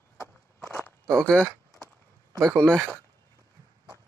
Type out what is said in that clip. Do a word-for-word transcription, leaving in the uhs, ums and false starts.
To ke bai khonai.